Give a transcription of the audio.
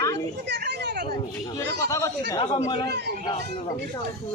কথা।